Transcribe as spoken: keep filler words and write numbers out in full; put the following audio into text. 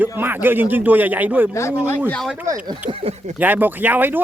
เยอะมากเยอะจริงๆตัวใหญ่ๆด้วย ยายบอกให้ยาวให้ด้วย ยายบอกเขยาวให้ด้วย.